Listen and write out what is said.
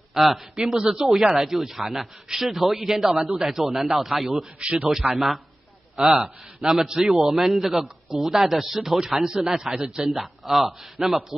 啊，并不是坐下来就禅了。石头一天到晚都在坐，难道他有石头禅吗？啊，那么只有我们这个古代的石头禅师那才是真的啊。那么。